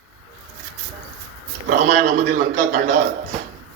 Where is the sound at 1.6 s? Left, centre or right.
Right.